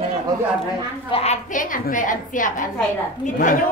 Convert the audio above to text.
เขาที่อัดให้ ไปอัดเพลงอันไปอันเสียบอันวิทยุ